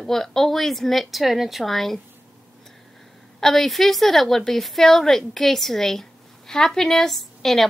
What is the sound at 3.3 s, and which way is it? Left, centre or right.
A woman's voice, centre.